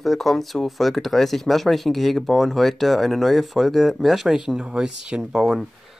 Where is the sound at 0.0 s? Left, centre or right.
Centre.